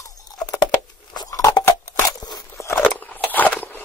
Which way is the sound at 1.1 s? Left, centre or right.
Left.